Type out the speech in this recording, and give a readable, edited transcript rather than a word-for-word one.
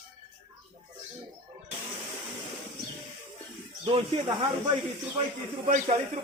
210 रुपये, 20 रुपये, 30 रुपये, 40 रुपये.